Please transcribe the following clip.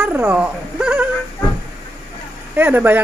Ada bayang.